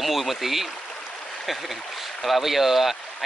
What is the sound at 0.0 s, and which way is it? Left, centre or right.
Speech, centre.